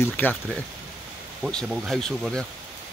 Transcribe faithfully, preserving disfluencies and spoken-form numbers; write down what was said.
You look after it, eh? What's the old house over there?